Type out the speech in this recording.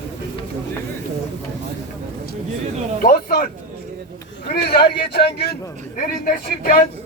Dostlar, kriz her geçen gün derinleşirken.